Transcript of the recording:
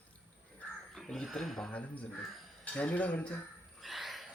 എനിക്ക് ഇത്രയും ബാലൻസ് ഉണ്ട്. ഞാനിവിടെ കാണിച്ച.